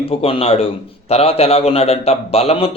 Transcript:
నింపుకున్నాడు. తర్వాత ఎలాగున్నాడంట? బలము.